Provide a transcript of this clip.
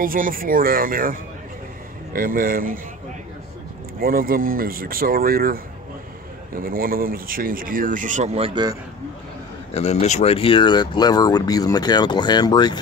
On the floor down there, and then one of them is accelerator, and then one of them is to change gears or something like that. And then this right here, that lever would be the mechanical handbrake.